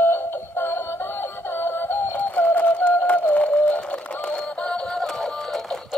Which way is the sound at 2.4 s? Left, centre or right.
Left.